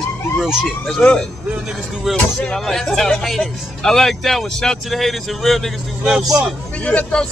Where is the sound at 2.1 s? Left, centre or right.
Centre.